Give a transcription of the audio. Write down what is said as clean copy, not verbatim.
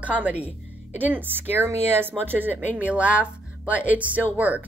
Comedy. It didn't scare me as much as it made me laugh, but it still worked.